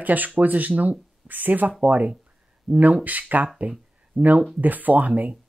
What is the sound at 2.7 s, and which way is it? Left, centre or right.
Speech, centre.